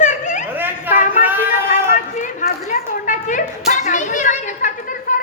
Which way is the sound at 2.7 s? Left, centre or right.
Left.